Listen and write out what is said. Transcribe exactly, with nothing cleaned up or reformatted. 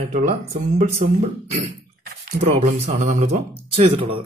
ആയിട്ടുള്ള simple simple problems ആണ് നമ്മളിപ്പോൾ ചെയ്തിട്ടുള്ളത്.